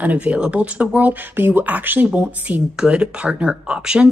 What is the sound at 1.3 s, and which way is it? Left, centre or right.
Speech, right.